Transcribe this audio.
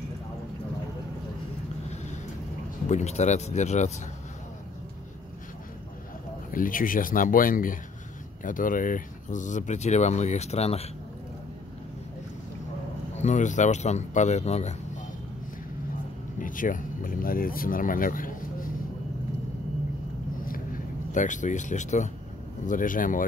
Будем стараться держаться. Лечу сейчас на Боинге, который запретили во многих странах. Ну, из-за того, что он падает много. Ничего, будем надеяться, все нормально. Так что, если что, заряжаем.